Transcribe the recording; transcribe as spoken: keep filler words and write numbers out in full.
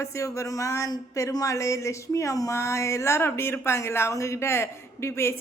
சிவபெருமான், பெருமாள், லட்சுமி அம்மா எல்லாரும் அப்படி இருப்பாங்கல்ல, அவங்கக்கிட்ட இப்படி பேசி.